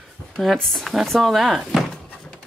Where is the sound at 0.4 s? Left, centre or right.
Centre.